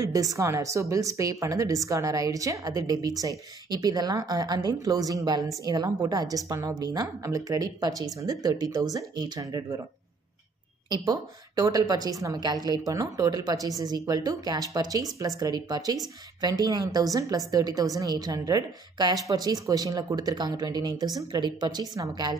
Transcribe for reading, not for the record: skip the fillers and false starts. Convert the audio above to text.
Dishonour. So bills pay பண்ணது dishonour ஆயிடுச்சு, அது டெபிட் சைட். இப்போ இதெல்லாம் and then closing balance இதெல்லாம் போட்டு அட்ஜஸ்ட் பண்ணோம் அப்படின்னா நம்மளுக்கு கிரெடிட் பர்ச்சேஸ் வந்து 30,800 வரும். இப்போது டோட்டல் பர்ச்சேஸ் நம்ம கால்குலேட் பண்ணோம். Total purchase is equal to cash purchase plus credit purchase, 29,000 plus 30,800. Cash purchase கொஷினில் கொடுத்துருக்காங்க 29,000. கிரெடிட் பர்ச்சேஸ் நம்ம.